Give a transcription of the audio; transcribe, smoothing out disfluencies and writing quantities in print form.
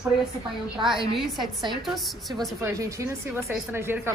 O preço para entrar é 1.700 se você for argentino, se você é estrangeiro, que é o